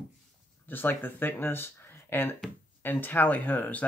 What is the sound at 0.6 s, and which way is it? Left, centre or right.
Speech, left.